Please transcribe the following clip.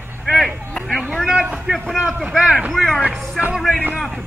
Hey, and we're not skipping off the bag. We are accelerating off the